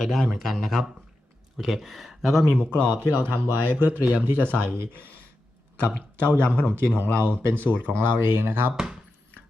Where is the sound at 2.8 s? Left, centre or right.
Right.